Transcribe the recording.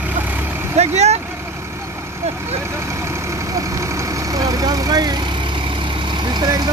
देखिए और भाई।